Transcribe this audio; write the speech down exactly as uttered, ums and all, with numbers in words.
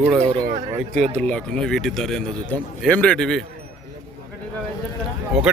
కూడా ఎవరో రైతు ఎద్దులు లాక్కున్నా వీటి ధర ఏందో చూద్దాం. ఏం రేట్ ఇవి? ఒకటి.